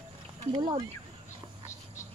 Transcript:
Bulod.